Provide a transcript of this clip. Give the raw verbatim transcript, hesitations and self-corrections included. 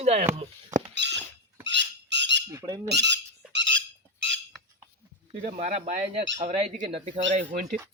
ના એમ. ઉપડે એમ નહીં. કે મારા બાએ જ્યાં ખવરાઈ હતી કે નથી ખવરાઈ હોંઠ.